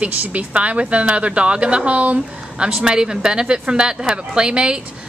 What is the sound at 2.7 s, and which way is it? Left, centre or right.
A woman's voice, centre.